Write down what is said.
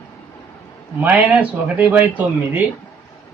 -1/9.